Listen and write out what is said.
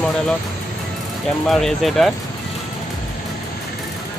মডেলত Yamaha ৰেজেডাৰ।